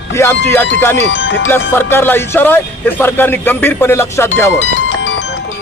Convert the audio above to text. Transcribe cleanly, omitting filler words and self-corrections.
ही आमची या ठिकाणी इथल्या सरकारला इशारा आहे. हे सरकारने गंभीरपणे लक्षात घ्यावं.